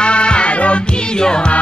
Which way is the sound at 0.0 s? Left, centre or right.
Left.